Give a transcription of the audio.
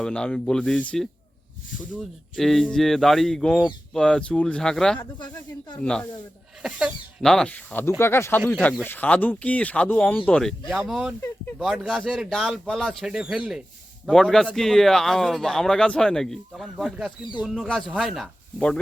না, আমি বলে দিয়েছি। শুধু এই যে দাড়ি গোঁফ চুল ঝাঁকড়া সাধু কাকা কিন্তু আর না। বলা যাবে না। না না, সাধু কাকা সাধুই থাকবে। সাধু কি সাধু অন্তরে। যেমন বট গাছের ডালপালা ছেড়ে ফেললে বা বট গাছ কি যখন পাতা ঝরে যায়, আমরা গাছ হয় নাকি? তখন বট গাছ কিন্তু অন্য গাছ হয় না। বট।